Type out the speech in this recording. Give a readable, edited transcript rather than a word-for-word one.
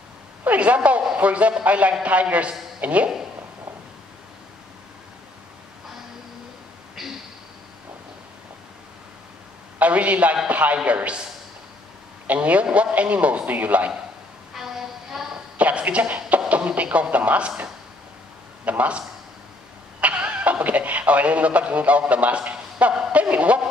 For example, I like tigers, and you? I really like tigers. And you? What animals do you like? I like cats. Cats. Good job. Can you take off the mask? The mask? Okay. Oh, I'm not taking off the mask. Now, tell me, what